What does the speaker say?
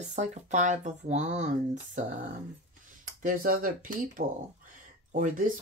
It's like a Five of Wands. There's other people, or this